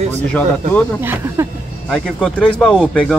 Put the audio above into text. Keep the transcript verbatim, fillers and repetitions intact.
Onde joga tudo. Aí que ficou três baús. Pegamos.